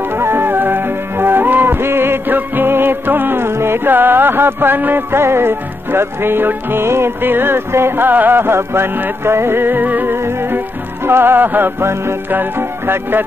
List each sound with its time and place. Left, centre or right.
0.1 s music: right
5.1 s music: right
10.1 s music: right
11.8 s music: right
12.3 s music: right